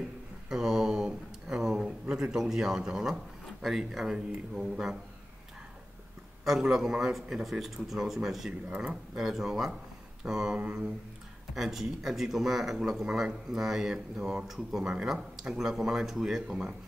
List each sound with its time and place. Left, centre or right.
0.5 s a sound: centre
3.6 s a man's voice: centre
6.4 s speech: centre
8.6 s a man's voice: centre
11.5 s a man's voice: centre